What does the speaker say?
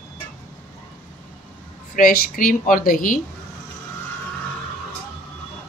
Fresh cream और दही।